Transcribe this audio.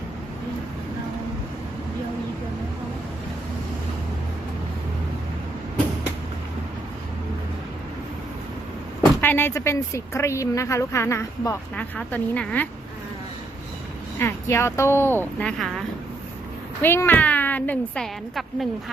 เรา เดียววีเกินไหมคะ ภายในจะเป็นสีครีมนะคะ ลูกค้านะบอกนะคะตัวนี้นะ เกียร์ออโต้นะคะ วิ่งมา100,000กับ